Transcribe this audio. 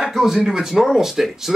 That goes into its normal state. So